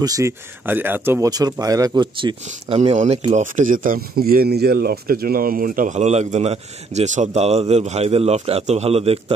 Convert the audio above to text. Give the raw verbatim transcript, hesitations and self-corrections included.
খুশি। আজ এত বছর পায়রা করছি, আমি অনেক লফটে যেতাম, গিয়ে নিজের লফটের জন্য আমার মনটা ভালো লাগতো না, যে সব দাদাদের ভাইদের লফট এত ভালো দেখতাম।